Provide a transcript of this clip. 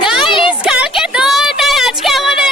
Guys, কালকে দোল, তাই আজকে আমাদের।